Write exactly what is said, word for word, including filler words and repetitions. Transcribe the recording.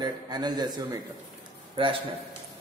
Analgesiometer. Rationale.